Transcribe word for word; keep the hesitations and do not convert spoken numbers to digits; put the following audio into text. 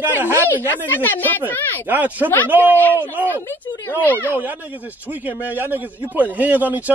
Gotta happen. Y'all niggas is tripping. Y'all tripping. No, no. Yo, yo, y'all niggas is tweaking, man. Y'all niggas, you putting hands on each other.